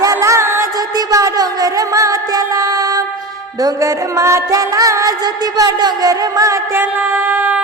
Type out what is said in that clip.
ज्योतिबा डोंगर माथ्याला, डोंगर माथ्याला, ज्योतिबा डोंगर माथ्याला.